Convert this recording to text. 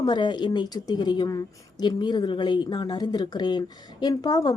என்னை சுத்திகரியும். என் மீறுதல்களை நான் அறிந்திருக்கிறேன். என் பாவம்.